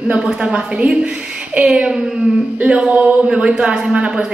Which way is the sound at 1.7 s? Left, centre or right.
Centre.